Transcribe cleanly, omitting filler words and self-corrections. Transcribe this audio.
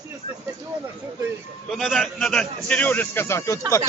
Со стадиона все до То надо Сереже сказать, вот пока.